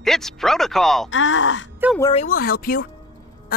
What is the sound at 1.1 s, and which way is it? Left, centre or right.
Speech, left.